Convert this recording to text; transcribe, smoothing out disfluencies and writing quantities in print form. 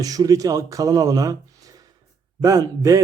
Şuradaki kalan alana ben D.